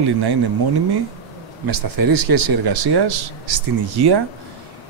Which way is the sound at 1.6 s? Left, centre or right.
Right.